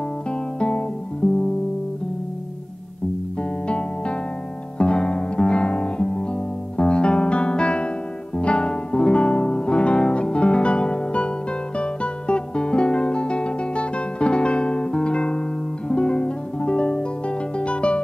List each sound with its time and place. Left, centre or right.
0.3 s music: centre
3.6 s music: left
4.7 s guitar: centre
6.8 s music: centre